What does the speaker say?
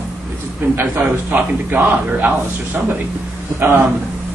It's been, I thought I was talking to God or Alice or somebody.